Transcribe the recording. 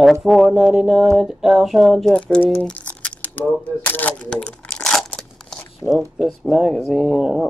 Out of 499, Alshon Jeffery. Smoke this magazine. Smoke this magazine. I don't